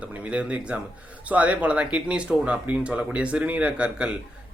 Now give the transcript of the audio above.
முடியும். இதே வந்து எக்ஸாம்பிள். ஸோ அதே போல தான் கிட்னி ஸ்டோன் அப்படின்னு சொல்லக்கூடிய சிறுநீரக கற்கள்.